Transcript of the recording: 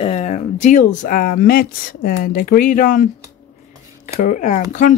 deals are met and agreed on.